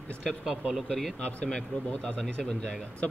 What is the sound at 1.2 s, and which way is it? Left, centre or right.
A man's voice, left.